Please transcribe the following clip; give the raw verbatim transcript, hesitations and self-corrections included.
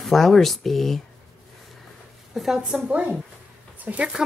Flowers be without some bling? So here comes.